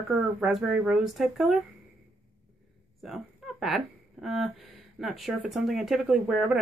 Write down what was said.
Raspberry rose type color. So, not bad. Not sure if it's something I typically wear, but